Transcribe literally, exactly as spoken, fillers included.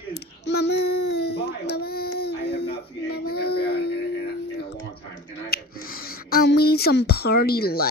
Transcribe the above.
Mama, mama, I have not seen anything that bad in, in, in a long time, and I have been. Um, we need some party lights.